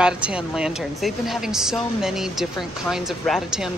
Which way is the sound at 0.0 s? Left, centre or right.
Centre.